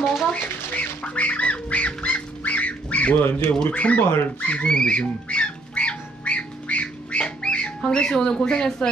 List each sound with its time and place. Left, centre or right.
0.0 s a sound: centre
0.3 s speech: left
2.0 s bird: left
3.7 s speech: left
4.6 s speech: centre
4.9 s bird: left